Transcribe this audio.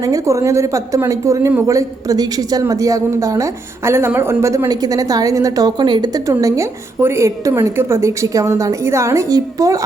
കുറഞ്ഞതൊരു 10 മണിക്കൂറിന് മുകളിൽ പ്രതീക്ഷിച്ചാൽ മതിയാകുന്നതാണ്. അല്ല, നമ്മൾ 9 മണിക്ക് തന്നെ താഴെ നിന്ന് ടോക്കൺ എടുത്തിട്ടുണ്ടെങ്കിൽ ഒരു 8 മണിക്കൂർ പ്രതീക്ഷിക്കാവുന്നതാണ്. ഇതാണ് ഇപ്പോൾ.